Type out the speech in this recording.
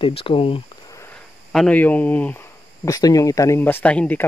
Kung ano yung gusto nyong itanim, basta hindi ka